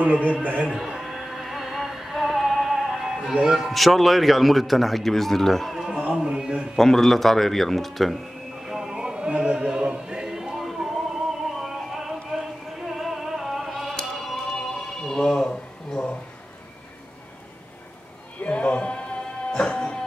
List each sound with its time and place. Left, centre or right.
0.2 s a man's voice: right
0.7 s music: centre
3.6 s speech: centre
6.1 s a sound: centre
6.8 s speech: centre
8.6 s a sound: centre
9.0 s opera: right
9.9 s music: centre
14.5 s music: centre
18.4 s music: left